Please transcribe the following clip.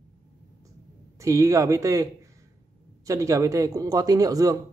Thì IGBT, chân IGBT cũng có tín hiệu dương.